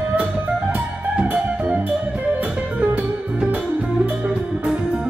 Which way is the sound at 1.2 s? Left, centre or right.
Right.